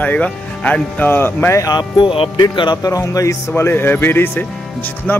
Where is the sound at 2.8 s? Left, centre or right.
Left.